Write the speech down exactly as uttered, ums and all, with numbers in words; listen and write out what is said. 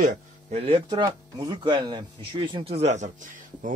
Электромузыкальное. Еще и синтезатор.